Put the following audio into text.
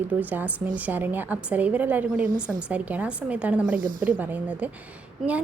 Jasmine, Saranya, Apsara ഇവരെല്ലാവരും കൂടി ഇരുന്ന് സംസാരിക്കുകയാണ്. ആ സമയത്താണ് നമ്മുടെ ഗബ്രി പറയുന്നത്, ഞാൻ